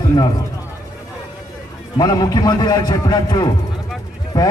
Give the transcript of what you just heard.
మన ముఖ్యమంత్రి గారు చెప్పినట్టు.